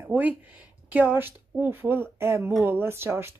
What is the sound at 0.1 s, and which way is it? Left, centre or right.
Speech, right.